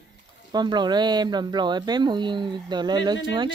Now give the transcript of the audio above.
Pom nplaum lawm, nplaum nplaum peb mus ntawm lawv, lawv tsis muab.